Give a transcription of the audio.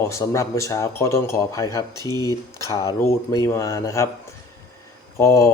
สำหรับเมื่อเช้าก็ต้องขออภัยครับที่ขารูดไม่มานะครับ ก็